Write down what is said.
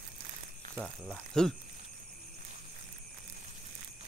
Sala.